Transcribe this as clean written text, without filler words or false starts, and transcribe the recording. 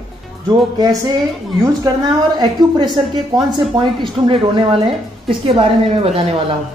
जो कैसे यूज करना है और एक्यूप्रेशर के कौन से पॉइंट स्टिमुलेट होने वाले हैं, इसके बारे में मैं बताने वाला हूँ।